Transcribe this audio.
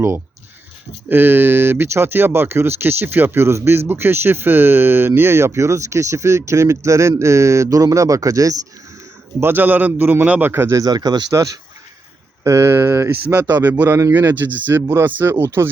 Bir çatıya bakıyoruz, keşif yapıyoruz. Biz bu keşif niye yapıyoruz? Keşifi kiremitlerin durumuna bakacağız. Bacaların durumuna bakacağız arkadaşlar. İsmet abi buranın yöneticisi. Burası 30.